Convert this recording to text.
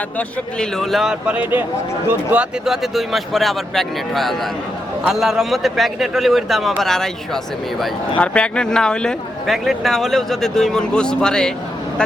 দর্শক নিল, নেওয়ার পরে এটা দুধ দোয়াতে দোয়াতে 2 মাস পরে আবার প্রেগনেন্ট হয়ে যায়। আল্লাহর রহমতে প্রেগনেন্ট হলে ওই দাম আবার 250 আছে মেয়ে ভাই। আর প্রেগনেন্ট না হইলে? প্রেগনেন্ট না হলেও যদি 2 মণ গোস ভরে।